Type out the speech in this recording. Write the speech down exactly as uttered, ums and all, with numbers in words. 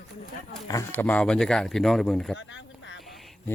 อ่ะก็มาเอาบรรยากาศให้พี่น้องได้เบิ่งนะครับ